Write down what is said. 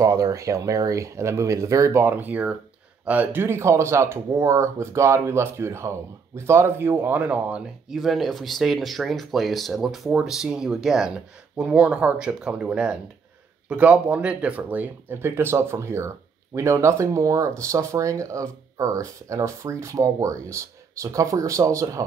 Father, Hail Mary. And then moving to the very bottom here. Duty called us out to war. With God, we left you at home. We thought of you on and on, even if we stayed in a strange place, and looked forward to seeing you again when war and hardship come to an end. But God wanted it differently and picked us up from here. We know nothing more of the suffering of earth and are freed from all worries. So comfort yourselves at home.